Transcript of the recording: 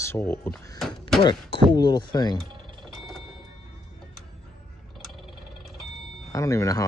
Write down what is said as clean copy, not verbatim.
Sold. What a cool little thing. I don't even know how